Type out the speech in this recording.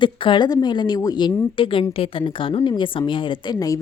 ಇದು ಕಳೆದ ಮೇಲೆ ನೀವು 8 ಗಂಟೆ ತನಕನೂ ನಿಮಗೆ ಸಮಯ ಇರುತ್ತೆ.